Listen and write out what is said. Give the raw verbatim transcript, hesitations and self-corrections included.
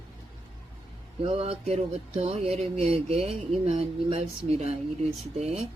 여호와께로부터 예레미야에게 임한 이 말씀이라. 이르시되.